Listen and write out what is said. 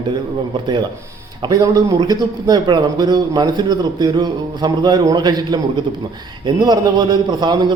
ഒരു പ്രത്യേകത. അപ്പോൾ ഇത് നമ്മൾ മുറുക്കി തുപ്പുന്ന എപ്പോഴാണ് നമുക്കൊരു മനസ്സിനൊരു തൃപ്തി, ഒരു സമ്പ്രദായ ഒരു ഊണൊക്കെ കഴിച്ചിട്ടില്ല മുറുക്കി തുപ്പുന്നത് എന്ന് പറഞ്ഞ പോലെ ഒരു പ്രസാദം.